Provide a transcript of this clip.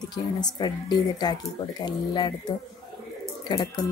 ഇങ്ങനെ സ്പ്രെഡ് ചെയ്തിട്ടാക്കി കൊടുക്കുക എല്ലായിടത്തും കിടക്കുന്ന.